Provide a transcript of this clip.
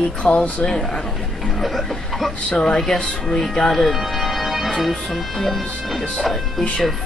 Calls it. I don't know. So I guess we gotta do some things. I guess like we should.